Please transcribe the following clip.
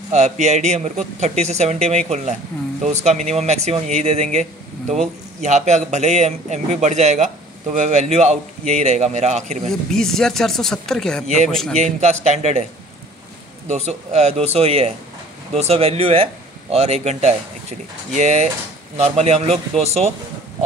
PID है, मेरे को 30 से 70 में ही खोलना है, तो उसका मिनिमम मैक्सिमम यही दे देंगे। तो वो यहाँ पे अगर भले ही MV बढ़ जाएगा तो वह वैल्यू आउट यही रहेगा मेरा आखिर में। ये 20,470 क्या है? ये इनका स्टैंडर्ड है, 200 ये है, 200 वैल्यू है और 1 घंटा है एक्चुअली। ये नॉर्मली हम लोग 200।